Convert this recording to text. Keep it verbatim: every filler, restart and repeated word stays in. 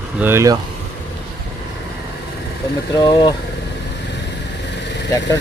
જોઈ લો. તો મિત્રો, ટ્રેક્ટર.